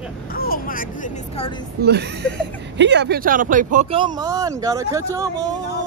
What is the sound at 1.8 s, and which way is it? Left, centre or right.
Speech, right.